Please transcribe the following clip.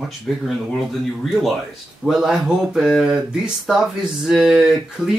Much bigger in the world than you realized. Well, I hope this stuff is clear.